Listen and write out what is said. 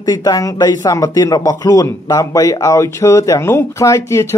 ទីតាំងដីសម្បទានរបស់ខ្លួន ដើម្បីឲ្យឈើទាំងនោះក្លាយជាឈើ។